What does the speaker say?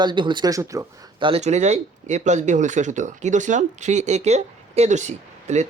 Plus B whole square সূত্র। তাহলে চলে যাই a plus b whole square সূত্র। কী ধরছিলাম? থ্রি এ কে এ ধরছি। তাহলে।